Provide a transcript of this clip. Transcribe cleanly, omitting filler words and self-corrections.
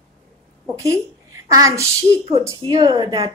Okay, and she could hear that.